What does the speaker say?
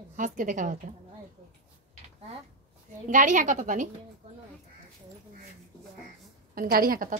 हंस के देखावा त। गाड़ी हाँकत तनी, गाड़ी हाँकत।